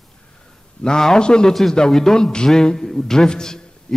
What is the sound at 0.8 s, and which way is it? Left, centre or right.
A man's voice, centre.